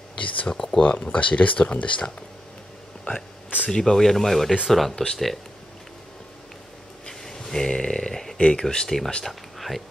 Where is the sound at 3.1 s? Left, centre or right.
Left.